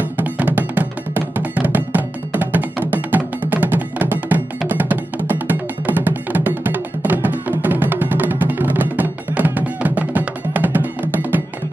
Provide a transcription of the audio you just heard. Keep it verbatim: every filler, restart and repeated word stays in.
(no speech)